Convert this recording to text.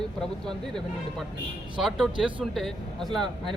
ప్రభుత్వానికి, revenue department sort out చేస్తుంటే అసలు ఆయన.